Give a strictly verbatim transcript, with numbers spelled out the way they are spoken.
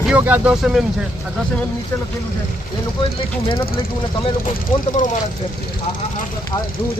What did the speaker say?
કયો કે આ દસ એમએમ છે, આ દસ એમએમ નીચે લખેલું છે. એ લોકોએ જ લખ્યું, મહેનત લખ્યું અને તમે લોકો કોણ તમારો માણસ છે? આ આ આ- આ જોવું.